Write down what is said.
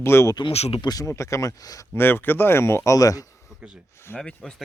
Тому що, допустимо, ну, таке ми не вкидаємо, але Навіть, покажи. Навіть ось.